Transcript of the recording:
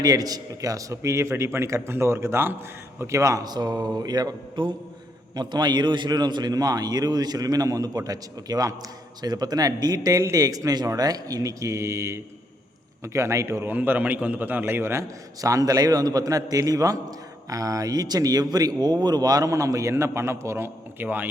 Ready ஆயிடுச்சு. Okay, so PDF ready பண்ணி cut பண்ணுற ஒர்க்கு தான். ஓகேவா? ஸோ டு மொத்தமாக 20 ஷெடியூல் நம்ம சொல்லியிருந்தோமா, 20 ஷெடியூலுமே நம்ம வந்து போட்டாச்சு. ஓகேவா? ஸோ இதை பற்றின டீட்டெயில்டு எக்ஸ்ப்ளனேஷனோட இன்றைக்கி, ஓகேவா, நைட் ஒரு 9:30 மணிக்கு வந்து பார்த்தா லைவ் வரேன். ஸோ அந்த லைவில் வந்து பார்த்தீங்கன்னா தெளிவாக each and every ஒவ்வொரு வாரமும் நம்ம என்ன பண்ண போகிறோம், ஓகேவா?